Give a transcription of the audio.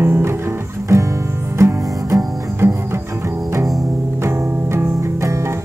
(no speech)